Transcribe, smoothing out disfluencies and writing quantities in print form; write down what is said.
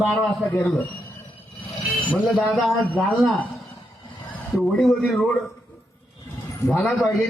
12 वाजता गेलो. म्हणलं, दादा, आज जालना ते वडीवरील रोड झाला पाहिजे.